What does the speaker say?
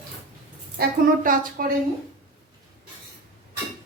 এখনও টাচ করেনি।